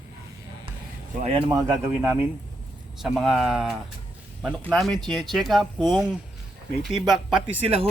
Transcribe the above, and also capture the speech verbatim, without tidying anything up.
So ayan ang mga gagawin namin sa mga manok namin, chine-check up kung may tibak, pati sila ho.